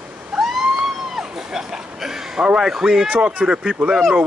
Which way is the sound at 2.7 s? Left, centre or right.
Centre.